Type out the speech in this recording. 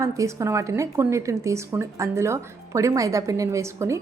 మనం తీసుకున్న వాటిని కొన్నిటిని తీసుకుని అందులో పొడి మైదా పిండిని వేసుకుని.